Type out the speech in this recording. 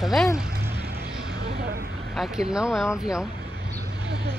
Tá vendo? Aquilo não é um avião.